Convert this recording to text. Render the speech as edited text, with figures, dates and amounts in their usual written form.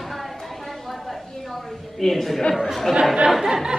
I had one, but Ian already did it. Ian took it already. Okay.